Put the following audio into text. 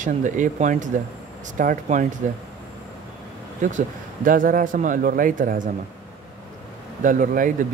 د A point ده، start point ده، ټیک سو. دا زه راسم لورلای ته راځم، دا لورلای د.